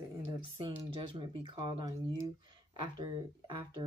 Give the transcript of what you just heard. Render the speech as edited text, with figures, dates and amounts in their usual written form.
End up seeing judgment be called on you after.